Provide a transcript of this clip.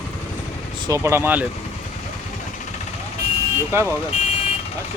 सोपडा माल आहे. ह्यो काय भाव गेला?